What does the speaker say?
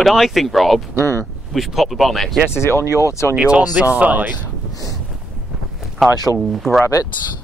But I think, Rob, we should pop the bonnet. Yes, is it on your? It's on your side. It's on this side. I shall grab it.